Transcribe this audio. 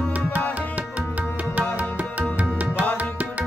Waheguru Waheguru Waheguru.